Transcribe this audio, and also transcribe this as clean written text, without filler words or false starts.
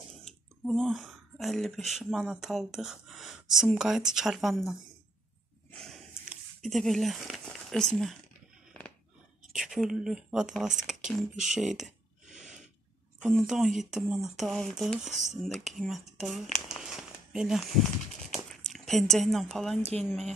Bunu 55 manat aldıq. Sumqayıt karvanla. Bir də belə özümə küpürlü vadalaska kimi bir şeydir. Bunu da 17 manata aldıq. Üstündə qiyməti də var. Belə pencəklə falan geyinməyə.